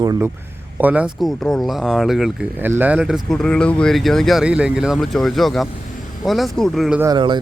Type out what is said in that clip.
കൊണ്ടും ഒല സ്കൂട്ടറുള്ള ആളുകൾക്ക് എല്ലാ ഇലക്ട്രിക് സ്കൂട്ടറുകളും ഉപകരിക്കുമെന്ന് എനിക്ക് അറിയില്ല, എങ്കിലും നമ്മൾ ചോദിച്ചു നോക്കാം. ഒല സ്കൂട്ടറുകൾ ധാരാളം.